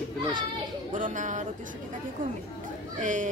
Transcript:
Εκδηλώσεις αυτές. Μπορώ να ρωτήσω και κάτι ακόμη;